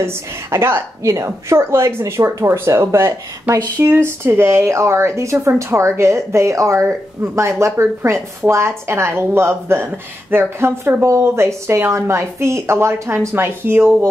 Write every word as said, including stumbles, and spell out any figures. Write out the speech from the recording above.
I got, you know, short legs and a short torso, but my shoes today are, these are from Target. They are my leopard print flats, and I love them. They're comfortable. They stay on my feet. A lot of times my heel will